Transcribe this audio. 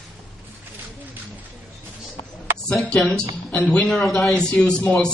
Second and winner of the ISU Small